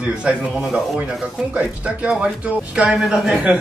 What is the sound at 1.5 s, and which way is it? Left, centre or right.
A man's voice, centre.